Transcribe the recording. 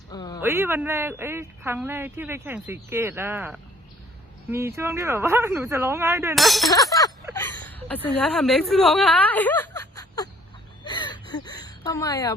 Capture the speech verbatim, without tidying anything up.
เอ้ยวันแรกเอ้ยครั้งแรกที่ไปแข่งสีเกตอ่ะ มีช่วงที่แบบว่า หนูจะร้องไห้ด้วยนะ อัศยาทำเล็กร้องไห้ ทำไมอ่ะ